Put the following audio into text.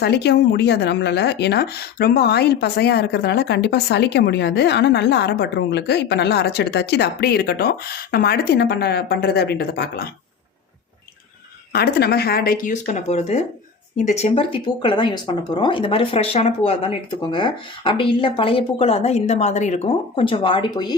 சலிக்கவும் முடியாது நம்மளால். ஏன்னா ரொம்ப ஆயில் பசையாக இருக்கிறதுனால கண்டிப்பாக சலிக்க முடியாது. ஆனால் நல்லா அரைப்பட்டுரும் உங்களுக்கு. இப்போ நல்லா அரைச்சி எடுத்தாச்சு. இது அப்படியே இருக்கட்டும். நம்ம அடுத்து என்ன பண்ணுறது அப்படின்றத பார்க்கலாம். அடுத்து நம்ம ஹேர் டைக்கு யூஸ் பண்ண போகிறது இந்த செம்பருத்தி பூக்களை தான் யூஸ் பண்ண போகிறோம். இந்த மாதிரி ஃப்ரெஷ்ஷான பூவாக இருந்தாலும் எடுத்துக்கோங்க. அப்படி இல்லை பழைய பூக்களாக இருந்தால் இந்த மாதிரி இருக்கும், கொஞ்சம் வாடி போய்.